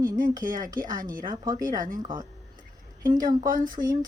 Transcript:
행위는 계약이 아니라 법이라는 것. 행정권 수임.